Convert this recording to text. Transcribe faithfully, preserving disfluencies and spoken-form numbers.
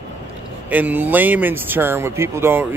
In layman's term, when people don't,